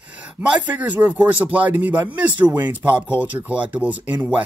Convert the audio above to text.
My figures were, of course, supplied to me by Mr. Wayne's Pop Culture Collectibles in West